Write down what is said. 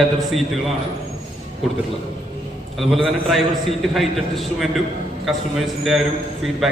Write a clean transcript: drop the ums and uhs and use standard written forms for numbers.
Leather സീറ്റുകളാണ് കൊടുത്തിട്ടുള്ളത്. അതുപോലെ തന്നെ driver seat height അഡ്ജസ്റ്റ്മെന്റും കസ്റ്റമേഴ്സിന്റെ ഒരു ഫീഡ്ബാക്ക്.